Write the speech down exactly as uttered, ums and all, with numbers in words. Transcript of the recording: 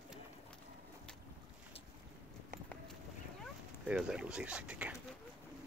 Dejas de lucir, Tica.